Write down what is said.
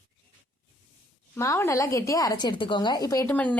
மாவை நல்லா கெட்டியாக அரைச்சி எடுத்துக்கோங்க. இப்போ 8 மணி.